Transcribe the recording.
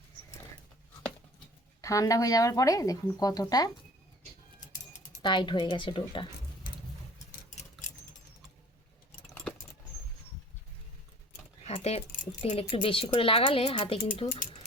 ঠান্ডা হয়ে যাওয়ার পরে দেখুন কতটা টাইট হয়ে গেছে ডোটা। হাতে তেল একটু বেশি করে লাগালে হাতে কিন্তু